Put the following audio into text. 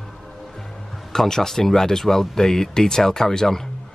Contrasting red as well, the detail carries on.